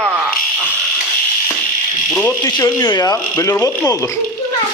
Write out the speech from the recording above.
Bu robot da hiç ölmüyor ya. Böyle robot mu olur?